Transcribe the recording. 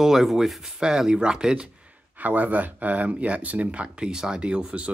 All over with fairly rapid. However, yeah, it's an impact piece ideal for sort